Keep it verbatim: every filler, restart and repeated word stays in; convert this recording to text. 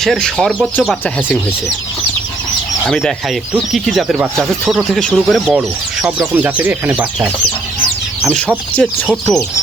দেশের সর্বোচ্চ বাচ্চা হ্যাচিং হয়েছে। আমি দেখাই একটু কি কি জাতের বাচ্চা আছে, ছোট থেকে শুরু করে বড় সব রকম জাতেরই এখানে বাচ্চা আছে। আমি সবচেয়ে ছোট।